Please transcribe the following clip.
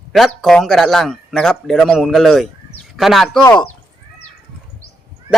รัดของกระดาษลังนะครับ เดี๋ยวเรามาหมุนกันเลย ขนาดก็